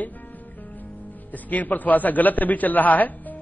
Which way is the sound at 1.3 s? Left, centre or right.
Left.